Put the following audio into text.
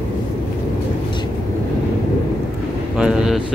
Và